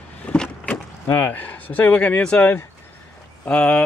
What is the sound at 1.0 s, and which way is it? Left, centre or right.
Speech, left.